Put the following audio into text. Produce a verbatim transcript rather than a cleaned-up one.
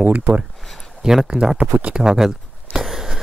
ஓடிப்பார். எனக்கு இந்த அட்டைப்பூச்சிக்கு ஆகாது.